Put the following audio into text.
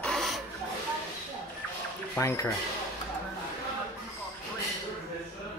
Wanker.